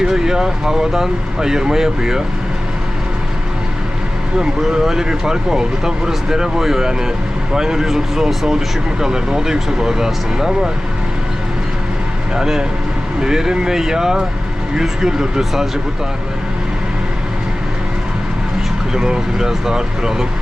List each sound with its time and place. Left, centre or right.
0.1 s speech: centre
4.4 s speech: centre
12.3 s speech: centre
18.9 s speech: centre